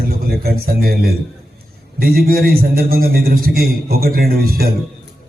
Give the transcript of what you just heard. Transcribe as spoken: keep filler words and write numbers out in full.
లోపల ఎట్లాంటి సందేహం లేదు. డీజీపీ గారు, ఈ సందర్భంగా మీ దృష్టికి ఒకటి రెండు విషయాలు.